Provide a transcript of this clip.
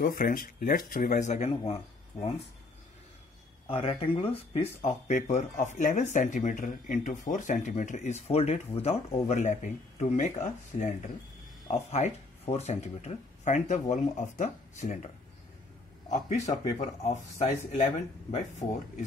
So friends, let's revise again once. A rectangular piece of paper of 11 cm into 4 cm is folded without overlapping to make a cylinder of height 4 cm. Find the volume of the cylinder. A piece of paper of size 11 by 4 is